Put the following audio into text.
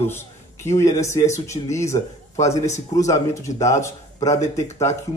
Que o INSS utiliza fazendo esse cruzamento de dados para detectar que